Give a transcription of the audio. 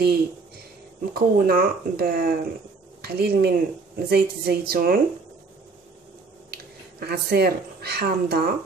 مكونة بقليل من زيت الزيتون، عصير حامضه.